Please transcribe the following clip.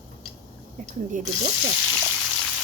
এখন দিয়ে দেবো ক্যাপসিকাম।